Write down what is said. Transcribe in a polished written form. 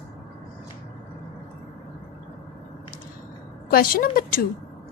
Question number 2.